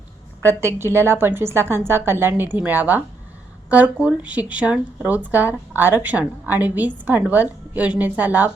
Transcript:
प्रत्येक जिल्ह्याला 25 लाखांचा कल्याण निधी मिळावा. घरकुल, शिक्षण, रोजगार, आरक्षण आणि वीज भांडवल योजनेचा लाभ.